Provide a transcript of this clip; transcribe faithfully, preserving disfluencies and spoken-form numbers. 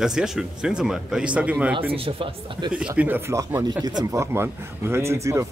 Ja, sehr schön. Sehen Sie mal. Weil ich sage immer, ich bin, ich bin der Flachmann, ich gehe zum Fachmann. Und heute sind Sie der